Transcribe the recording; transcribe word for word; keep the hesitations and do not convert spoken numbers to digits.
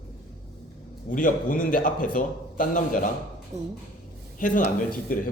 우리가 보는데 앞에서 딴 남자랑 응. 해서는 안 되는 짓들을.